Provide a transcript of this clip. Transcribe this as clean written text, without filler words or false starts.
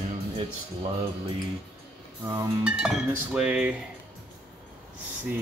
It's lovely. This way, let's see.